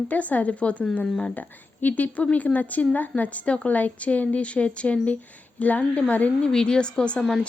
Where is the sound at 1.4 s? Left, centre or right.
Left.